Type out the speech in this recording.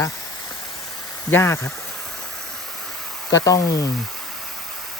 ยากครับ ก็ต้อง